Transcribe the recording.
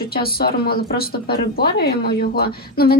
Сорому, але просто переборюємо його. Ну, ми